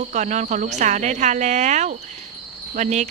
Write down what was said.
ก่อนนอนของลูกสาวได้ทานแล้ว วันนี้